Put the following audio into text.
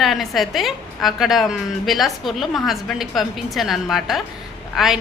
అనేసి అయితే అక్కడ బిలాస్పూర్లో మా హస్బెండ్కి పంపించాను అనమాట. ఆయన.